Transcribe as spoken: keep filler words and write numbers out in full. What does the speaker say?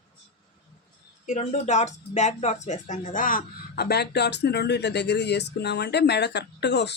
ఈ రెండు dots, back dots వేస్తాం కదా, ఆ బ్యాక్ డాట్స్ని రెండు ఇట్లా దగ్గరికి చేసుకున్నామంటే మెడ కరెక్ట్గా వస్తుంది.